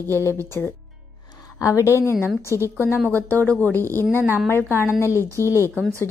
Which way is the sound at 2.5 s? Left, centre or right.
Right.